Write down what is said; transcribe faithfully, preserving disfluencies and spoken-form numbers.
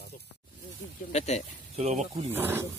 Pete. Solo makuling.